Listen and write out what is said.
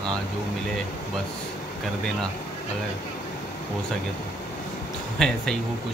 हाँ जो मिले बस कर देना अगर हो सके तो। ऐसा ही वो कुछ।